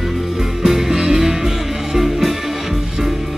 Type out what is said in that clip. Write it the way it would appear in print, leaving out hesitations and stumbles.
(no speech)